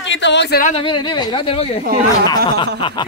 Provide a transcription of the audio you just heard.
Quito boxer anda, miren, miren, miren el boxer.